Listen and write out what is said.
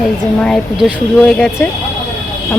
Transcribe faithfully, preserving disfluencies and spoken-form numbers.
এই যে মায়ের পুজো শুরু হয়ে গেছে।